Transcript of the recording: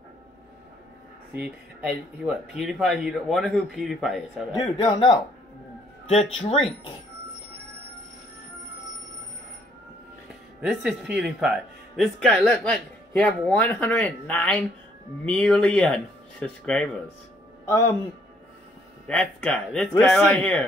See, and he what? PewDiePie? You don't wonder who PewDiePie is. Okay. Dude, don't know. The drink. This is PewDiePie. This guy, look, look. He have 109 million subscribers. That guy. This guy right here.